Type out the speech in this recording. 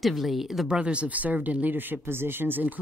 The brothers have served in leadership positions, including.